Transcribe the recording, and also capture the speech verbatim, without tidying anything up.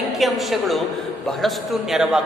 ಅಂಕಿಅಂಶಗಳು ಬಹಳಷ್ಟು ನೆರವಾಗ್ತವೆ.